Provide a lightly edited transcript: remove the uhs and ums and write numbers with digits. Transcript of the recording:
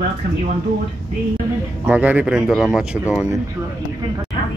Magari prendo la Macedonia.